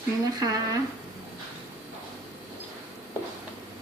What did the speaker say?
นี่นะคะ